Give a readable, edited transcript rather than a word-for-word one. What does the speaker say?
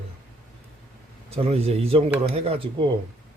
저는 이제 이 정도로 해가지고.